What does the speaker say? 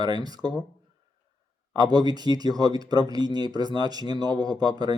Римського, або відхід його від правління і призначення нового папи.